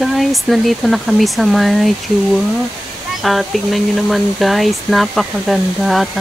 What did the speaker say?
Guys, nandito na kami sa may Jewel. Tignan nyo naman guys, napakaganda at